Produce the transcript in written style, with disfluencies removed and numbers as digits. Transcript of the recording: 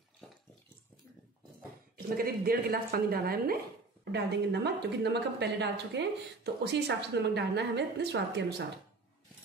इसमें करीब 1.5 गिलास पानी डाला है हमने। डाल देंगे नमक, क्योंकि नमक हम पहले डाल चुके हैं तो उसी हिसाब से नमक डालना है हमें अपने स्वाद के अनुसार।